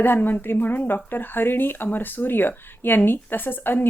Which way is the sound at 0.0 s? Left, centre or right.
Left.